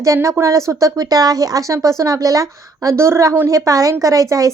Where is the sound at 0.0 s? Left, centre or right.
Right.